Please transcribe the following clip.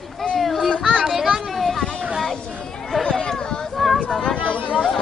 아, 내가 하는 거.